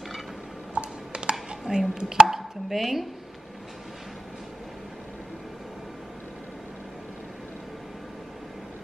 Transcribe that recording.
Aí um pouquinho aqui também.